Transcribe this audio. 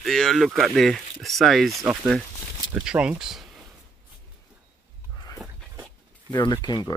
You look at the size of the trunks. They're looking good.